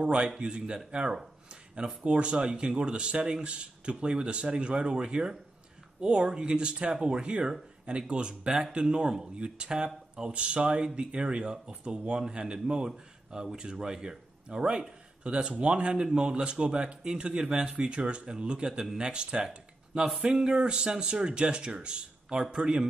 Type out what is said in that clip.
Right using that arrow. And of course, you can go to the settings to play with the settings right over here, or you can just tap over here and it goes back to normal. You tap outside the area of the one-handed mode, which is right here. All right, so that's one-handed mode. Let's go back into the advanced features and look at the next tactic. Now, finger sensor gestures are pretty amazing.